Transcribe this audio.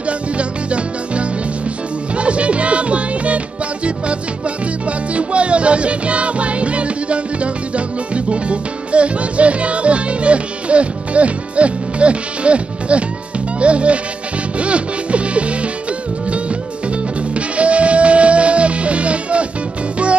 Dang, dang, dang, dang, dang. Virginia whining. Party, party, party, party, why, Virginia whining. Dang, dang, dang, look the boom boom. Eh, eh, eh, eh, eh, eh, eh, eh, eh, eh, eh. Eh,